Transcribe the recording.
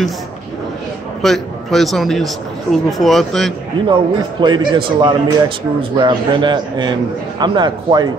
Played some of these schools before, I think. You know, we've played against a lot of MEAC schools where I've been at, and I'm not quite